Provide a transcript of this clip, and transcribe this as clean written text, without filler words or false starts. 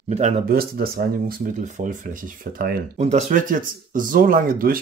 Mit einer Bürste das Reinigungsmittel vollflächig verteilen. Und das wird jetzt so lange